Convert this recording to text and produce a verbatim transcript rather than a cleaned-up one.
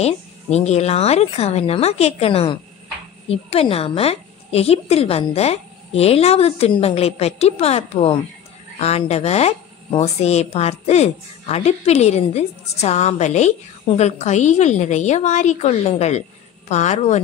நீங்க எல்லாரும் கவனமா கேட்கணும். இப்ப நாம எகிப்தில் வந்த ஏழாவது துன்பங்களை பற்றி பார்ப்போம். ஆண்டவர் மோசேயை பார்த்து, அடுப்பிலிருந்து சாம்பலை உங்கள் கைகள் நிறைய வாரிக்கொள்ளுங்கள். பார்வோன்.